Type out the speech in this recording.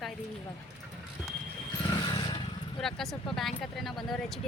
ಇದ್ದೀವಿ ಇವಾಗ. ಇವ್ರ ಅಕ್ಕ ಸ್ವಲ್ಪ ಬ್ಯಾಂಕ್ ಹತ್ರನೋ ಬಂದವ್ರು. HD.